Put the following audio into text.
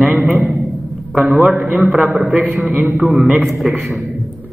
9 है, convert improper fraction into mixed fraction।